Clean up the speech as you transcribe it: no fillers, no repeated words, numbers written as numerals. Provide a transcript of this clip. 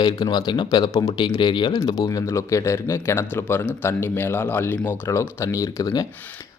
இருக்குன்னு பார்த்தீங்கன்னா பெதப்பம்பட்டிங்கிற ஏரியாவில் இந்த பூமி வந்து லொக்கேட் ஆயிருக்குங்க. கிணத்துல பாருங்கள், தண்ணி மேலால் அள்ளி மோக்கிற அளவுக்கு தண்ணி இருக்குதுங்க.